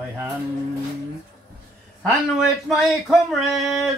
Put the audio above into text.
My hand, and with my comrades.